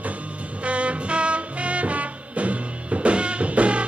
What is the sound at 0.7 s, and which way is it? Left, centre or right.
Music, right.